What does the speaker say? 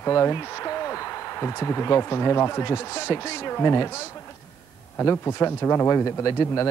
Owen with a typical goal from him after just 6 minutes. Liverpool threatened to run away with it, but they didn't. And